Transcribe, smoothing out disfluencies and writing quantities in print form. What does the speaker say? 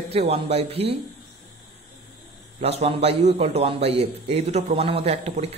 ক্ষেত্রে 1 by v plus 1 by u equal to 1 by f। এই দুটো প্রমাণের মধ্যে একটা পরীক্ষা।